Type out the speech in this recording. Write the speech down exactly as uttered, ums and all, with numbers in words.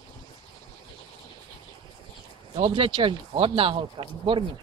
Dobře, Čelík, hodná holka, výborně.